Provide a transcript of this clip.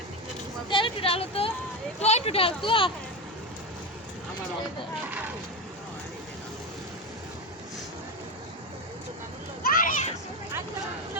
একটু ডালো তো, তুই একটু ডাল তো।